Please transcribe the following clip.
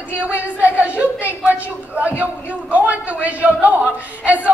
Deal with is because you think what you going through is your norm. And so